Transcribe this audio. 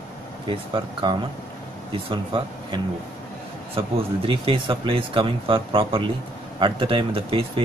Phase for common, this one for NO. Suppose the three phase supply is coming for properly, at the time the phase.